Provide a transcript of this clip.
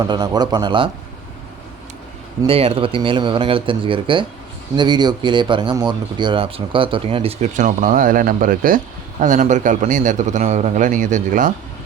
பண்ணுறனா கூட பண்ணலாம். இந்த இடத்த பற்றி மேலும் விவரங்கள் தெரிஞ்சுக்கிறதுக்கு இந்த வீடியோ கீழே பாருங்கள், மோர்னு குட்டி ஒரு ஆப்ஷன் இருக்கும். அதை தொட்டிங்கன்னா டிஸ்கிரிப்ஷன் ஓப்பன் ஆகும். அதில் நம்பர் இருக்குது. அந்த நம்பருக்கு கால் பண்ணி இந்த இடத்த பற்றின விவரங்களை நீங்கள் தெரிஞ்சுக்கலாம்.